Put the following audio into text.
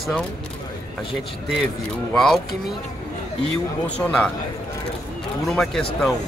A gente teve o Alckmin e o Bolsonaro. Por uma questão